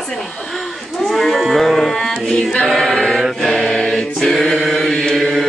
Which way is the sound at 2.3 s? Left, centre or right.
Centre.